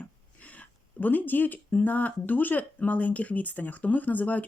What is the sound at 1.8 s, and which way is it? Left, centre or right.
Speech, left.